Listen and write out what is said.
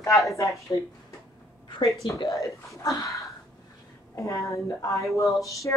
That is actually pretty good. And I will share